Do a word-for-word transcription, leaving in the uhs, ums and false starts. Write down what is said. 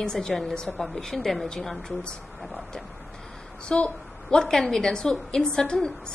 A journalist for publishing damaging untruths about them. So what can be done? So in certain